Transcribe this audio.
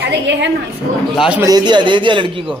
अरे ये है ना, इसको लास्ट में दे दिया लड़की को।